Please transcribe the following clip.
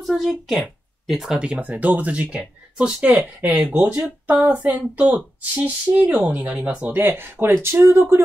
物実験で使っていきますね。動物実験。そして、50% 致死量になりますので、これ中毒量。